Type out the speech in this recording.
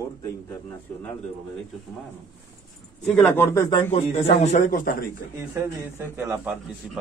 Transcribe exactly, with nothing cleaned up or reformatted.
Corte Internacional de los Derechos Humanos. Sí, que la Corte está en, en San José de Costa Rica. Y se dice que la participación